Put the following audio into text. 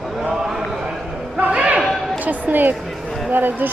Часник. Зараз дуже.